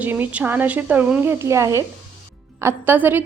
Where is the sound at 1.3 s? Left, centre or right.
Right.